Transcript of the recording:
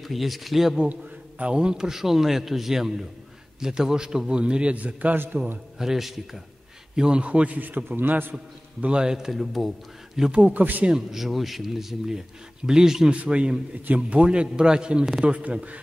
Есть к хлебу, а Он пришел на эту землю для того, чтобы умереть за каждого грешника. И Он хочет, чтобы в нас вот была эта любовь. Любовь ко всем живущим на земле, к ближним своим, тем более к братьям и сестрам.